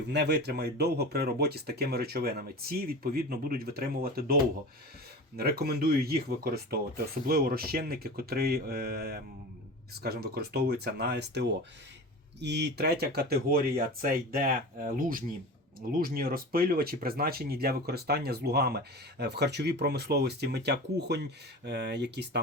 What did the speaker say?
Не витримають довго при роботі з такими речовинами. Ці, відповідно, будуть витримувати довго. Рекомендую їх використовувати, особливо розчинники, котрі, скажімо, використовуються на СТО. І третя категорія — це йде лужні. Лужні розпилювачі, призначені для використання з лугами в харчовій промисловості, миття кухонь, якісь там.